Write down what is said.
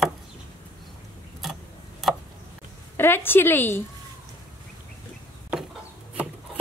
Red chili.